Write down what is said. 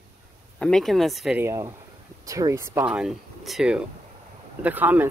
I'm making this video to respond to the comments.